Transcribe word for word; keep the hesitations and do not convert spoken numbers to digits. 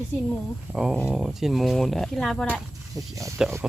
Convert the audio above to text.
สิ้นหมู โอ้ชิ้นหมูเนี่ย กินลายบ่ได้ เจ้าก็